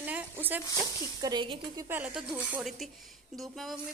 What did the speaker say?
उसे तो ठीक करेगी, क्योंकि पहले तो धूप हो रही थी, धूप में मम्मी।